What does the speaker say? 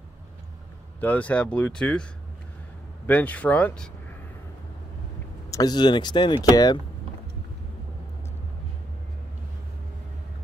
Does have Bluetooth. Bench front. This is an extended cab.